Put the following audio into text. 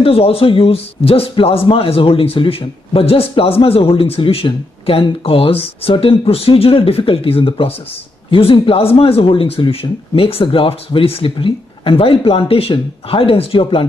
Centers also use just plasma as a holding solution, but just plasma as a holding solution can cause certain procedural difficulties in the process. Using plasma as a holding solution makes the grafts very slippery, and while plantation, high density of plantation.